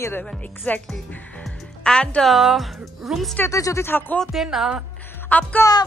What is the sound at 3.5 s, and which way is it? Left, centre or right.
Speech, left.